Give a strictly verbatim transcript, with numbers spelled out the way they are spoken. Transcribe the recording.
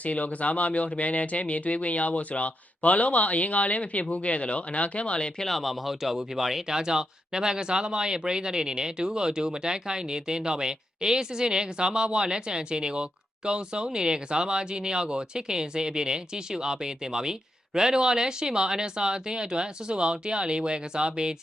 ဆီလိုကစားသမားမျိုးတပြိုင်နက်တည်းမြင်တွေ့ခွင့်ရဖို့ဆိုတော့ဘောလုံးမှာအရင်ကလည်းမဖြစ်ဖူးခဲ့သလိုအနာဂတ်မှာလည်းဖြစ်လာမှာမဟုတ်တော့ဘူးဖြစ်ပါတယ်။ဒါကြောင့်နှစ်ဖက်ကစားသမားရဲ့ပရိသတ်တွေအနေနဲ့တူးကိုတူးမတိုက်ခိုက်နေသင့်တော့ပဲအေးအေးဆေးဆေးနဲ့ကစားသမားဘဝလက်ကျန်အခြေအနေကိုကုံဆုံးနေတဲ့ကစားသမားကြီးနှစ်ယောက်ကိုချစ်ခင်စိတ်အပြည့်နဲ့ကြည့်ရှုအားပေးသင့်ပါပြီ။ရိုနယ်ဒိုကလည်းရှေ့မှာအနဆာအသင်းအတွက်စုစုပေါင်းတစ်ရာ့လေးပွဲကစားပေး